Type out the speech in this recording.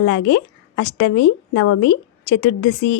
అలాగే అష్టమి, నవమి, చతుర్దశి.